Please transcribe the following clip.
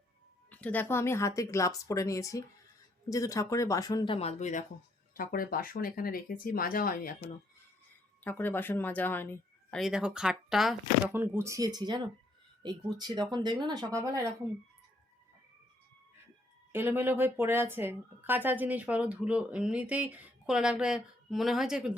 তো দেখো আমি হাতে গ্লাভস পরে নিয়েছি, যেহেতু ঠাকুরের বাসনটা মাজবোই। দেখো ঠাকুরের বাসন এখানে রেখেছি, মাজা হয়নি এখনও, ঠাকুরের বাসন মাজা হয়নি। আর এই দেখো খাটটা তখন গুছিয়েছি জানো, এই গুছিয়ে তখন দেখলে না সকালবেলা এরকম এলোমেলো হয়ে পড়ে আছে, কাঁচা জিনিস বলো ধুলো এমনিতেই খোলা লাগলে মনে হয় যে।